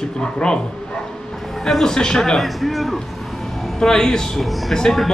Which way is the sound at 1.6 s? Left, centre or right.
Centre.